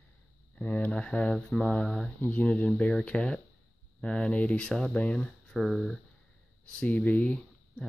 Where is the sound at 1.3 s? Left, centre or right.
Centre.